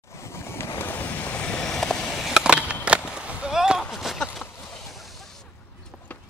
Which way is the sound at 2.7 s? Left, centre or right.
Centre.